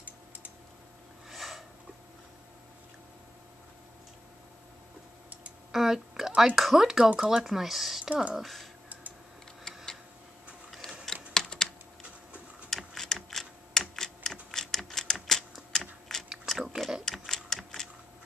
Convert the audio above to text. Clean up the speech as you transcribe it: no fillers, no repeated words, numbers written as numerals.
I could go collect my stuff. Let's go get it.